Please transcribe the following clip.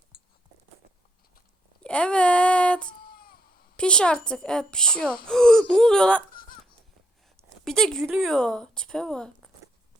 Evet. Piş artık. Evet, pişiyor. Ne oluyor lan? Bir de gülüyor. Tipe bak.